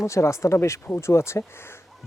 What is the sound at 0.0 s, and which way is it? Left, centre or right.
Speech, left.